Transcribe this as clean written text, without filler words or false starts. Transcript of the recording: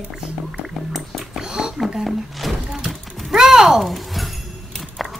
Oh my god, oh my god. Bro!